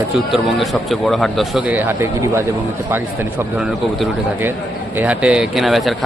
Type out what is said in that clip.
হচ্ছে উত্তরবঙ্গের সবচেয়ে বড় হাট দর্শক। এই হাটে গিরিবাজ এবং হচ্ছে পাকিস্তানি সব ধরনের কবুতর উঠে থাকে। এই হাটে কেনা বেচার।